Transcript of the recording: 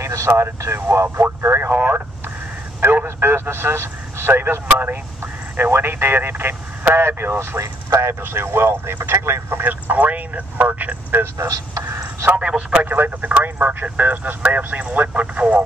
He decided to work very hard, build his businesses, save his money, and when he did, he became fabulously, fabulously wealthy, particularly from his grain merchant business. Some people speculate that the grain merchant business may have seen liquid form.